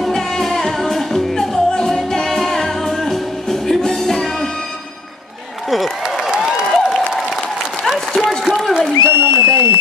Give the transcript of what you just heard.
Down, the boy went down, he went down. That's George Koehler, ladies and gentlemen, on the bass.